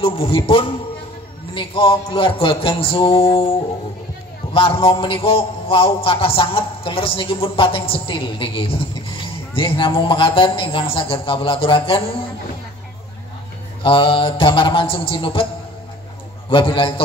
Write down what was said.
Lungguhipun menika keluarga Ageng Suwarno menika wau kathah sanget, keleres niki pun pating cetil niki. Nggih, namung mekaten ingkang saged kawula aturaken, Damar Mancung Cinupet. Wabillahi.